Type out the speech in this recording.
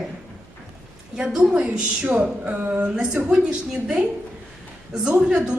Я думаю, що на сьогоднішній день з огляду